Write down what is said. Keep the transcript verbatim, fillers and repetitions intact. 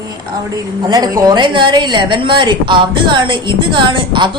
അവിടെ ഇരുന്ന്. അല്ലാണ്ട് കൊറേ നേരം ഈ ലെവന്മാര് അത് കാണ് ഇത് കാണ് അത്.